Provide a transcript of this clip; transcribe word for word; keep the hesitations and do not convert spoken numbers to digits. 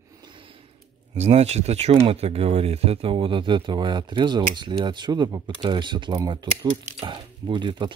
Значит, о чем это говорит? Это вот от этого я отрезал. Если я отсюда попытаюсь отломать, то тут будет отломать.